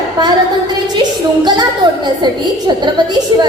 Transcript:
पारतंत्र्याची शृंखला तोडण्यासाठी छत्रपती शिवाजी.